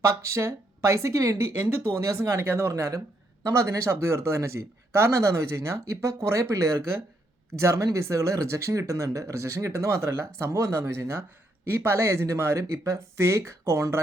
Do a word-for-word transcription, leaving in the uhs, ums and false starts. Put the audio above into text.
പക്ഷേ പൈസയ്ക്ക് വേണ്ടി എന്ത് തോന്നിയാസം കാണിക്കാന്ന് പറഞ്ഞാലും നമ്മളതിനെ ശബ്ദം ഉയർത്തുക തന്നെ ചെയ്യും. കാരണം എന്താണെന്ന് വെച്ച് കഴിഞ്ഞാൽ, ഇപ്പോൾ കുറേ പിള്ളേർക്ക് ജർമ്മൻ വിസകൾ റിജക്ഷൻ കിട്ടുന്നുണ്ട്. റിജക്ഷൻ കിട്ടുന്നത് മാത്രമല്ല, സംഭവം എന്താണെന്ന് വെച്ച് കഴിഞ്ഞാൽ ഈ പല ഏജൻറ്റുമാരും ഇപ്പം ഫേക്ക് കോൺട്രാക്ട്.